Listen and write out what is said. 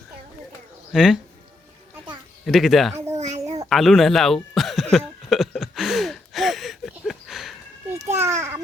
হ্যাঁ, এটা কিতা? আলু না লাউ?